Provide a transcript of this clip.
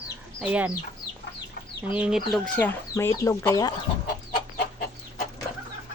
Ayan. Nangingitlog siya. May itlog kaya?